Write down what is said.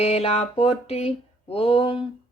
வேலா போற்றி. ஓம்.